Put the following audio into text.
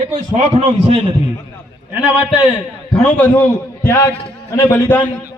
એ કોઈ શોખનો વિષય નથી. એના માટે ઘણું બધું ત્યાગ અને બલિદાન.